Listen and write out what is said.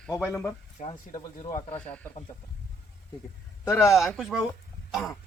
Mobile number? 8600117675. ठीक आहे. तर अंकुश भाऊ.